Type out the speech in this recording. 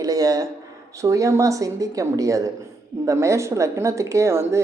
நிலையை சுயமாக சிந்திக்க முடியாது. இந்த மேஷ லக்னத்துக்கே.